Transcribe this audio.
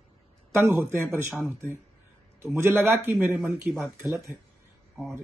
तंग होते हैं, परेशान होते हैं। तो मुझे लगा कि मेरे मन की बात गलत है और।